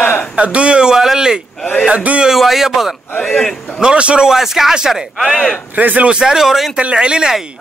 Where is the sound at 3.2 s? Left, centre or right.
Centre.